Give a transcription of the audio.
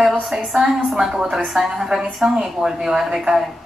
De los 6 años, se mantuvo 3 años en remisión y volvió a recaer.